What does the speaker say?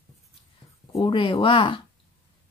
고래와.